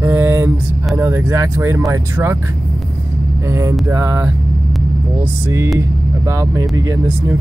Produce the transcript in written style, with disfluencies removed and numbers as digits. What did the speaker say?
And I know the exact weight of my truck, and we'll see about maybe getting this new